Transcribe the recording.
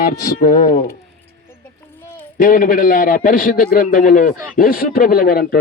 మార్చుకో. దేవుని బిడ్డలారా, పరిశుద్ధ గ్రంథములో యేసు ప్రభుల వారు.